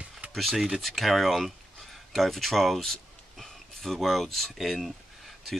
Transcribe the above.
Proceeded to carry on, going for trials for the Worlds in